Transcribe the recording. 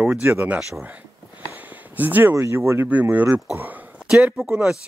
У деда нашего. Сделаю его любимую рыбку. Терпуг у нас.